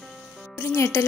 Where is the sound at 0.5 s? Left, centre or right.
Left.